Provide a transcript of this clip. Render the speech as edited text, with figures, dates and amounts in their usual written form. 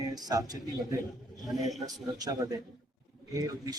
સાવચેતી વધે અને પ્લસ સુરક્ષા વધે એ ઉદ્દેશ્ય.